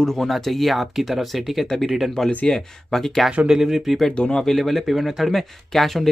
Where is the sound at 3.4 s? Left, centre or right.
Centre.